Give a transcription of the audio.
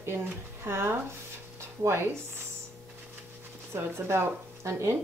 In half twice, so it's about an inch.